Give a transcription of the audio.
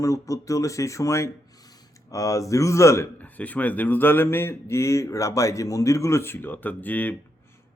উৎপত্তি হলো সেই সময় জেরুজালেম, সেই সময় জেরুজালেমে যে রাবাই, যে মন্দিরগুলো ছিল, অর্থাৎ যে